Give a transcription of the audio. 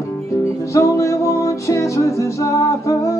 There's only one chance with his offer.